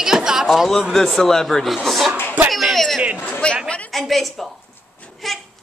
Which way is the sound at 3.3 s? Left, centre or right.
Left.